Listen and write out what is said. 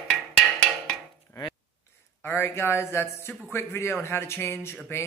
Alright guys, that's a super quick video on how to change a